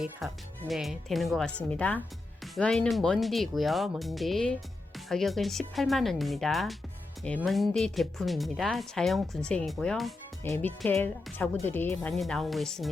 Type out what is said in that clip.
네, 되는 것 같습니다. 이 아이는 먼디고요. 먼디 가격은 18만원입니다. 예, 먼디 대품입니다. 자연 군생이고요. 예, 밑에 자구들이 많이 나오고 있습니다.